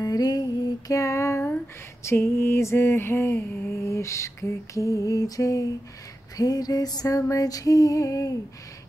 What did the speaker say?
क्या चीज़ है इश्क कीजिए, फिर समझिए।